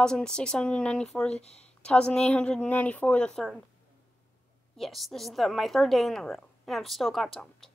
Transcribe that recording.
694,894 the third. Yes, this is my third day in a row, and I've still got dumped.